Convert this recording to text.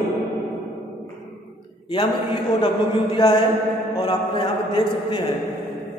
MEOW mu दिया है और आप यहाँ पर देख सकते हैं।